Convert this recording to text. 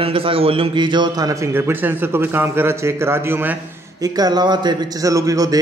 के साथ वॉल्यूम की जो थाने फिंगरप्रिंट सेंसर को भी काम करा चेक करा दियो मैं। इसके अलावा थे पीछे से लुक को।